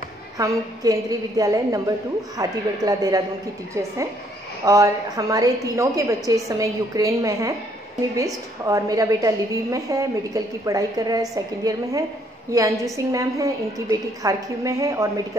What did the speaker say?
हम केंद्रीय विद्यालय नंबर 2 हाथीबेड़कला देहरादून की टीचर्स हैं और हमारे तीनों के बच्चे इस समय यूक्रेन में हैं। बिस्ट और मेरा बेटा लिवीव में है, मेडिकल की पढ़ाई कर रहा है, सेकेंड ईयर में है। ये अंजू सिंह मैम है, इनकी बेटी खारकीव में है और मेडिकल।